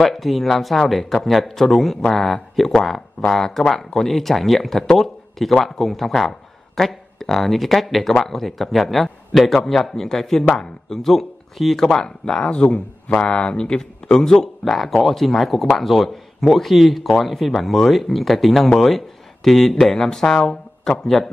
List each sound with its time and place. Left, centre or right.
0.0 s speech: centre
12.4 s speech: left